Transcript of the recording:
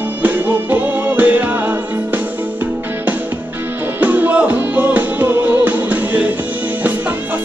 Luego volverás. Oh, oh, oh, oh, yeah. Es tan fácil.